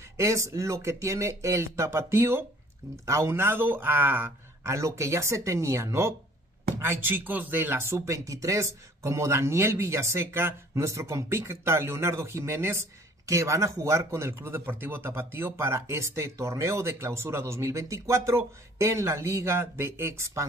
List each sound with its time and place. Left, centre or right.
0.2 s a man's voice: right
4.7 s a man's voice: right